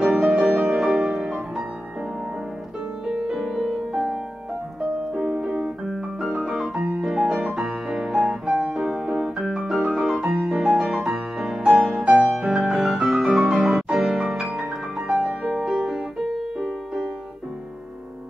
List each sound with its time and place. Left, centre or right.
0.0 s music: centre
3.3 s music: centre
5.1 s piano: centre
10.4 s music: centre
15.2 s music: right
15.6 s music: centre